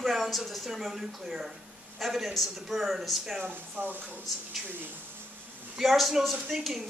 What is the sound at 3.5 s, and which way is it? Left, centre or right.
Speech, right.